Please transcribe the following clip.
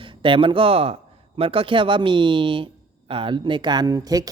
แต่มันก็แค่ว่ามี ในการ take